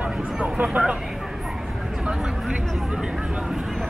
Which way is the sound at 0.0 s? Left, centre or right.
Right.